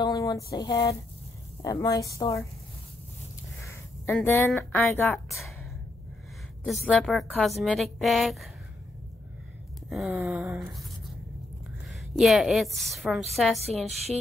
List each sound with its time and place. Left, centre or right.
0.0 s a sound: centre
1.6 s a woman's voice: centre
3.6 s speech: centre
6.6 s a woman's voice: centre
9.8 s a sound: centre
12.2 s a woman's voice: centre